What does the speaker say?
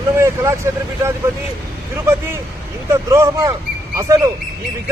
అన్నమయ్య కళాక్షేత్ర పీఠాధిపతి తిరుపతి ఇంత ద్రోహమా? అసలు ఈ